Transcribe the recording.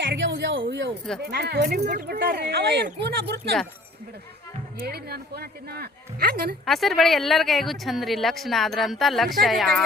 ಯಾರಿಗೆ ಹೋಗ್ಯಾವ ಹೋಗ್ಯಾವ. ನಾನು ಫೋನಿಗೆ ಬಿಟ್ಬಿಟ್ಟಾರ್ರಿ. ಅವ ಏನ್ ಕೂನ ಗುರುತ? ಹಂಗನ. ಹಸಿರು ಬಳೆ ಎಲ್ಲರ ಕೈಗೂ ಚಂದ್ರಿ ಲಕ್ಷಣ ಆದ್ರಂತ ಲಕ್ಷ.